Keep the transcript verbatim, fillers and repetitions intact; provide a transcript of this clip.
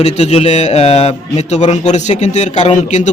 জলে মৃত্যুবরণ করেছে, কিন্তু এর কারণ কিন্তু।